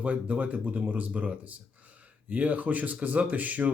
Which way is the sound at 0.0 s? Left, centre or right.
Right.